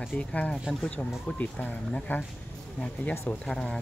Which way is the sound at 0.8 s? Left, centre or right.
Left.